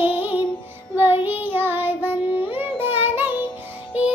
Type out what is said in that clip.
வழியாய் வந்தனை.